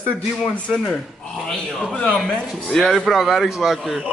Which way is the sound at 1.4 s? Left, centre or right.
Centre.